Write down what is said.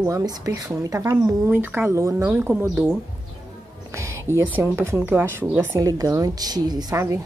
Eu amo esse perfume. Tava muito calor, não incomodou. E, assim, é um perfume que eu acho, assim, elegante, sabe?